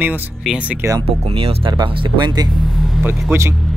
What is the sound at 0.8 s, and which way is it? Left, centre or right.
Speech, right.